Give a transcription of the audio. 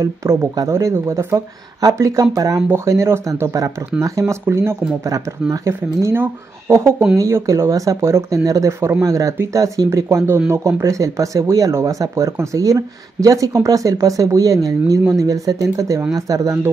Provocadores, what the fuck, aplican para ambos géneros, tanto para personaje masculino como para personaje femenino. Ojo con ello, que lo vas a poder obtener de forma gratuita siempre y cuando no compres el pase Booyah, lo vas a poder conseguir. Ya si compras el pase Booyah en el mismo nivel 70 te van a estar dando